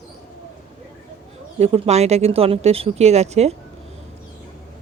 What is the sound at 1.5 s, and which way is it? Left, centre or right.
Speech, right.